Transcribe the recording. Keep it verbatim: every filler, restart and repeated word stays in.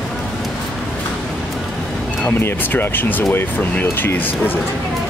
How many abstractions away from real cheese is it?